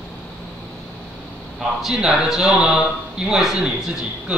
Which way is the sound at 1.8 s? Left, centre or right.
Centre.